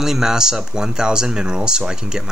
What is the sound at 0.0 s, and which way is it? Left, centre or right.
Speech, centre.